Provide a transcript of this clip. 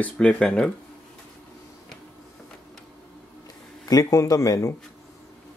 Display panel. Click on the menu.